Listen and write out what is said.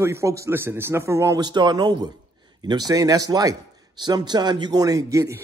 You folks, listen, there's nothing wrong with starting over. You know what I'm saying? That's life. Sometimes you're going to get